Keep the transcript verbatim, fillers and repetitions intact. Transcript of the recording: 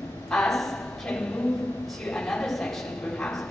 Us can move to another section perhaps.